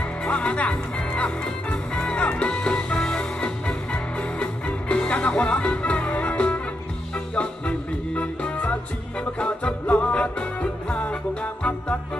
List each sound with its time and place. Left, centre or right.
0.2 s music: left
9.4 s music: left